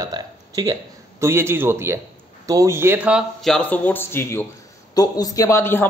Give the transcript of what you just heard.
जाता है, ठीक है। तो ये चीज होती है। तो ये था 400 वोट स्टीरियो। तो उसके बाद यहाँ।